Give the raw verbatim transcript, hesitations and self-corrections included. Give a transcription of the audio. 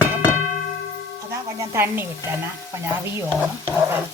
அதான் கொஞ்சம் தண்ணி விட்டேன்னா கொஞ்சம் அவியணும்.